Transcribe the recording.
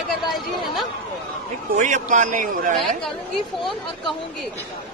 अग्रवाल जी है ना? नहीं, कोई अपमान नहीं हो रहा है। मैं करूंगी फोन और कहूंगी।